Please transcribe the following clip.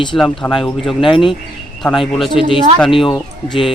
গিয়েছিলাম, থানায় অভিযোগ নেয়নি। থানায় বলেছে যে স্থানীয় যে